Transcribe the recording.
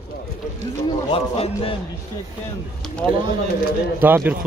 Баткенден, Бишкектен. Дагы бир.